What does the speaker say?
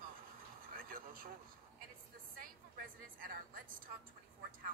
I ain't got no choice. And it's the same for residents at our Let's Talk 24 town.